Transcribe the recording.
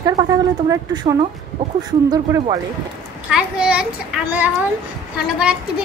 কথাগুলো তোমরা একটু শোনো, ও খুব সুন্দর করে বলে। হাই ফ্রেন্ডস, আমরা এখন ঠান্ডাপাড়া টিভি।